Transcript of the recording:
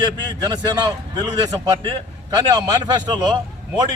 Janasena, Telugu Desam party. కానీ ఆ మేనిఫెస్టోలో మోడీ.